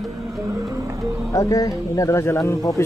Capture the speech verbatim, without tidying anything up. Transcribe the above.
Oke, ini adalah jalan Popi.